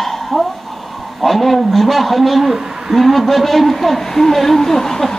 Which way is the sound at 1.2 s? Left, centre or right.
Centre.